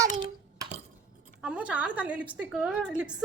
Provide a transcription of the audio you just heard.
అమ్మో, చాలు తల్లి, లిప్స్టిక్ లిప్స్.